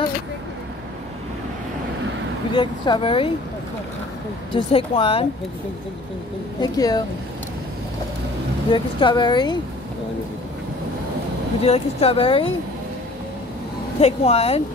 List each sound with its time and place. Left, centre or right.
2.5 s speech: centre
4.5 s speech: left
6.6 s speech: centre
8.7 s speech: centre
11.6 s speech: left
14.0 s speech: left